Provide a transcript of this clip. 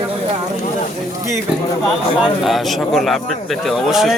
সকল আপডেট পেতে অবশ্যই।